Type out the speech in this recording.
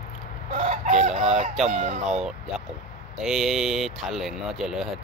Ces lawv coj mus ntaus yav qaum teb Thailand no ces lawv hais.